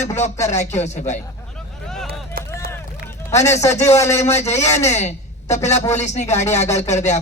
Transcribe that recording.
Block કરી રાખ્યો છે ભાઈ. અને સચિવાલયમાં જઈએ ને તો પેલા પોલીસની ગાડી આગળ કરી દે.